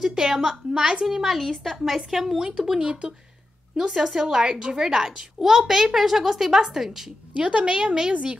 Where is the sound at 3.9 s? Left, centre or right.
Centre.